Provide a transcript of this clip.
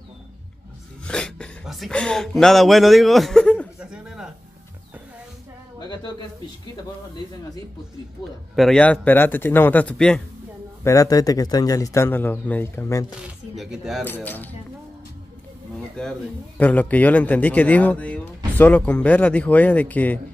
Así como. Nada bueno, digo. Explicación, nena. Oiga, tengo que es pichquita, por eso le dicen así, putripuda. Pero ya, espérate, no montas tu pie. Ya no. Espérate ahorita que están ya listando los medicamentos. Y aquí te arde, ¿verdad? No, no te arde. Pero lo que yo le entendí que dijo, arde, digo. Solo con verla, dijo ella de que.